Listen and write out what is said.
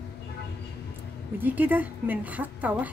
ودي كده من حطه واحدة.